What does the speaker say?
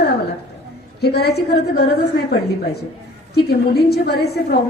करावं लागतं. हे करायची खरं तर गरजच नाही पडली पाहिजे. ठीक आहे, मुलींचे बरेचसे प्रॉब्लेम.